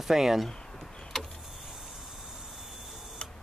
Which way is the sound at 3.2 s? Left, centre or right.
Left.